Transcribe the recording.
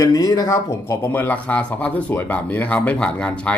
ยญนี้นะครับผมขอประเมินราคาสภาพสวยๆแบบนี้นะครับไม่ผ่านงานใช้